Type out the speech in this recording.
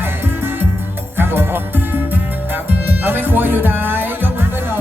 ครับผม ครับเอาไม่ครัวอยู่ไหนยกมือขึ้นหน่อย